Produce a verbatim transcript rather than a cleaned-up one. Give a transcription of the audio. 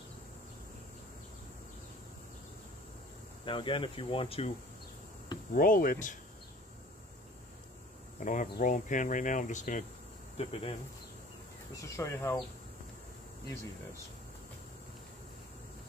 Now again, if you want to roll it, I don't have a rolling pan right now, I'm just gonna dip it in, just to show you how easy it is.